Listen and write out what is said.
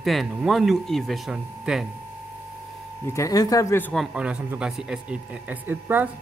10, One UI version 10. You can install this ROM on your Samsung Galaxy S8 and S8 Plus.